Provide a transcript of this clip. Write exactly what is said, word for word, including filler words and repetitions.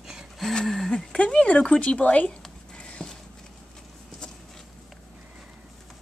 Come here, little coochie boy.